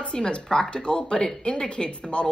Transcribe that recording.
Seem as practical, but it indicates the model.